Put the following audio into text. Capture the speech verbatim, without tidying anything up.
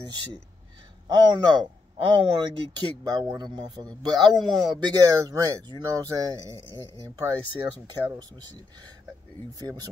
And shit. I don't know. I don't want to get kicked by one of them motherfuckers. But I would want a big ass ranch, you know what I'm saying? And, and, and probably sell some cattle or some shit. You feel me? Some